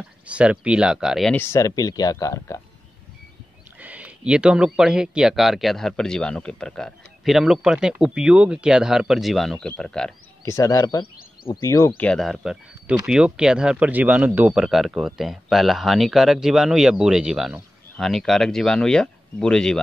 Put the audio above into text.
सर्पिलाकार, यानी सर्पिल के आकार का। ये तो हम लोग पढ़े कि आकार के आधार पर जीवाणु के प्रकार। फिर हम लोग पढ़ते हैं उपयोग के आधार पर जीवाणु के प्रकार। किस आधार पर? उपयोग के आधार पर। तो उपयोग के आधार पर जीवाणु दो प्रकार के होते हैं। पहला हानिकारक जीवाणु या बुरे जीवाणु, हानिकारक जीवाणु या बुरे जीवाणु।